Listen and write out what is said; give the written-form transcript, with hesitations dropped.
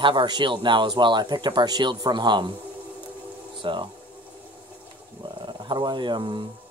Have our shield now as well. I picked up our shield from home. So, how do I?